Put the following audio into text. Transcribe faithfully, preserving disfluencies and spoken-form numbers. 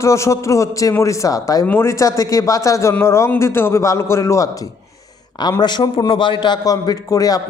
শত্রু হচ্ছে মরিচা, তাই মরিচা থেকে বাঁচার জন্য রং দিতে হবে ভালো করে লোহাতে। আমরা সম্পূর্ণ বাড়িটা কমপ্লিট করে।